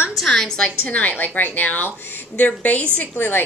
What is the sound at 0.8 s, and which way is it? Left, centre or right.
A woman's voice, left.